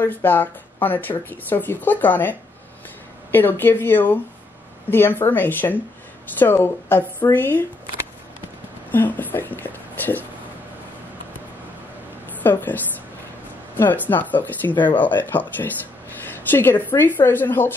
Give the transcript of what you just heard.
back on a turkey. So if you click on it, it'll give you the information. So a free, I don't know if I can get it to focus. No, it's not focusing very well. I apologize. So you get a free frozen whole